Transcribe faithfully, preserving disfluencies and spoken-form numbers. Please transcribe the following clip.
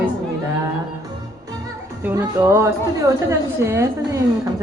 있습니다. 네, 오늘 또 스튜디오 찾아주신 선생님 감사.